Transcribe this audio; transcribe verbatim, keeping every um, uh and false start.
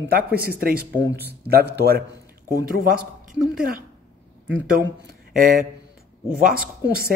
Contar com esses três pontos da vitória contra o Vasco, que não terá. Então, é, o Vasco consegue.